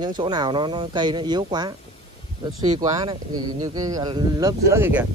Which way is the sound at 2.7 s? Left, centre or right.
Centre.